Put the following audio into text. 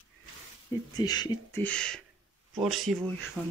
Itt is, itt is. Porszívó is van.